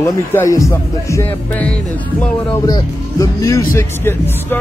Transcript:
Let me tell you something. The champagne is flowing over there. The music's getting started.